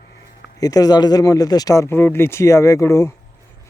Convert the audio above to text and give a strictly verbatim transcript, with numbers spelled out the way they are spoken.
इतर झाडं जर म्हटलं तर स्टार फ्रूट, लिची, ॲव्हॅकडो.